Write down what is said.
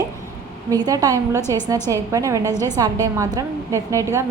మిగతా టైంలో చేసినా చేయకపోయినా వెనస్డే, సాటర్డే మాత్రం డెఫినెట్గా.